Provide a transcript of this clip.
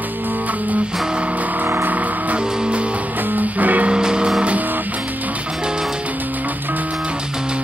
(no speech)